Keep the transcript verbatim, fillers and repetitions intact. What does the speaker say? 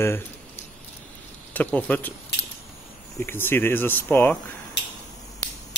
The tip off it, you can see there is a spark.